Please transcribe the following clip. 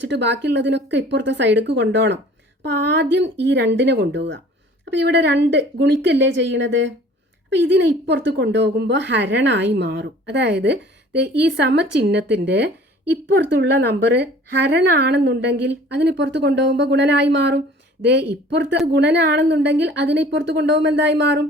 വെച്ചിട്ട് ബാക്കിയുള്ളതിനൊക്കെ ഇപ്പുറത്തെ സൈഡിലേക്ക് കൊണ്ടുപോകണം. അപ്പോൾ ആദ്യം ഈ രണ്ടിനെ കൊണ്ടുപോവുക. അപ്പോൾ ഇവിടെ 2 ഗുണിക്കല്ലേ ചെയ്യണത്? അപ്പോൾ ഇതിനെ ഇപ്പുറത്ത് കൊണ്ടുപോകുമ്പോൾ ഹരണായി മാറും. അതായത് ഈ സമചിഹ്നത്തിന്റെ ഇപ്പുറത്തുള്ള നമ്പർ ഹരണാണെന്നുണ്ടെങ്കിൽ അതിനിപ്പുറത്ത് കൊണ്ടുപോകുമ്പോൾ ഗുണനായി മാറും. ദേ ഇപ്പുറത്ത് ഗുണനാണെന്നുണ്ടെങ്കിൽ അതിനെ ഇപ്പുറത്ത് കൊണ്ടുപോകുമ്പോൾ എന്തായി മാറും?